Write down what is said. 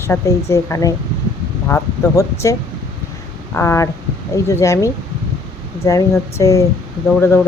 সাথে এই যে এখানে ভাত তো হচ্ছে। আর এই যে জ্যামি জ্যামি হচ্ছে দৌড়ে দৌড়ে।